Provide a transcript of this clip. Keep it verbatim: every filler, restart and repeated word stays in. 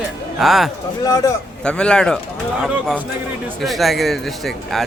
Tamil Nadu. Tamil Nadu, Krishnagiri district.